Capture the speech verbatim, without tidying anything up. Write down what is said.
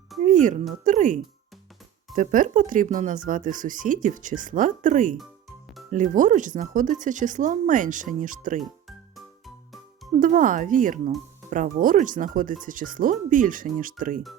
Вірно, три. Тепер потрібно назвати сусідів числа три. Ліворуч знаходиться число менше, ніж три. два, вірно. Праворуч знаходиться число більше, ніж три.